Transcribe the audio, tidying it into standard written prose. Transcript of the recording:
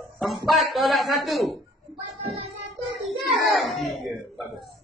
4 tolak 1. 4 tolak 1, 3. 3. Bagus.